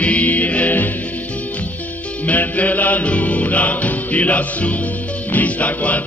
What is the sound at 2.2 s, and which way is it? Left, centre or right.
Music, left.